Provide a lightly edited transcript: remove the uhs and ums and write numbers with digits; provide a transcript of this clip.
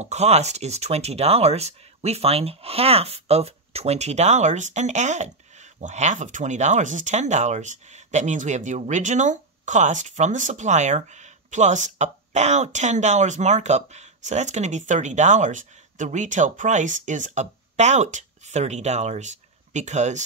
Cost is $20. We find half of $20 and add. Well, half of $20 is $10. That means we have the original cost from the supplier plus about $10 markup. So that's going to be $30. The retail price is about $30 because